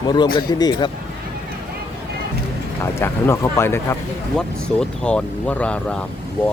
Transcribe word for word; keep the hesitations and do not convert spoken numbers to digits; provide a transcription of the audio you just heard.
มารวมกันที่นี่ครับ ถ่ายจากข้างนอกเข้าไปนะครับ วัดโสธรวรารามว.